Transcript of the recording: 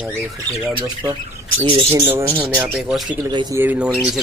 यहाँ पे ये सब और दोस्तों ये देखें इन लोगों ने हमने यहाँ पे एक और स्टिक लगाई थी, ये भी इन लोगों ने नीचे।